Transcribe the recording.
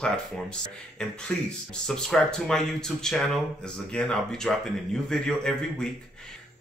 Platforms. And please subscribe to my YouTube channel, as again, I'll be dropping a new video every week.